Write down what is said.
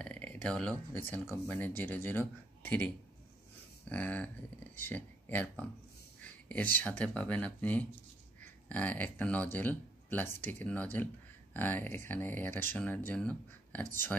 এটা হলো রিসেন্ট কোম্পানির 003 এয়ার পাম্প। এর সাথে পাবেন আপনি একটা নজেল, প্লাস্টিকের নজেল এখানে এয়ারেশনের জন্য, আর 6।